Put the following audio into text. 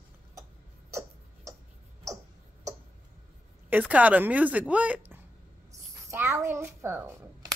It's called a music what? Xylophone.